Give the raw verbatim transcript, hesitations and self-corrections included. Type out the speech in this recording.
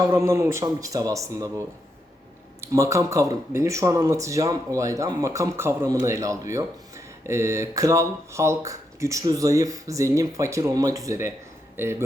Kavramdan oluşan bir kitap aslında bu. Makam kavramı, benim şu an anlatacağım olayda makam kavramını ele alıyor. Ee, kral, halk, güçlü, zayıf, zengin, fakir olmak üzere e,